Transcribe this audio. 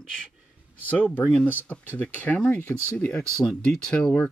So bringing this up to the camera, you can see the excellent detail work.